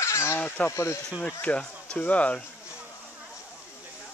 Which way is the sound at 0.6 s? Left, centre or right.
Left.